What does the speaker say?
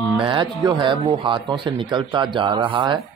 Match जो है वो हाथों से निकलता जा रहा है।